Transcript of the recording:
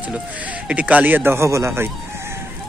ছিল। এটি কালিয়া দহ বলা হয়।